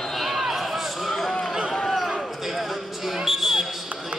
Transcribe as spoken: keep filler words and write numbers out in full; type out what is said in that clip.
Sawyer Miller with a thirteen six lead.